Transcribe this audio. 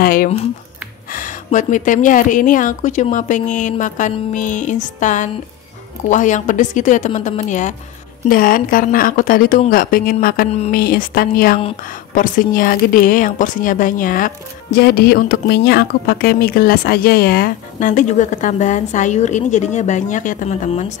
time. Buat me time-nya hari ini aku cuma pengen makan mie instan kuah yang pedes gitu ya teman-teman ya. Dan karena aku tadi tuh nggak pengen makan mie instan yang porsinya gede, yang porsinya banyak, jadi untuk mie-nya aku pakai mie gelas aja ya. Nanti juga ketambahan sayur, ini jadinya banyak ya teman-teman.